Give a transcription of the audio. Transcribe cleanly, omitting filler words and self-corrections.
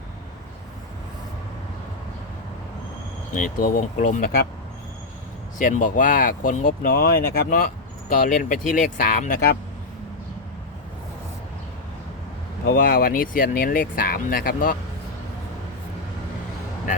นี่ตัววงกลมนะครับ เซียนบอกว่าคนงบน้อยนะครับเนาะก็เล่นไปที่เลข3นะครับ เพราะว่าวันนี้เซียนเน้นเลข3นะครับเนาะ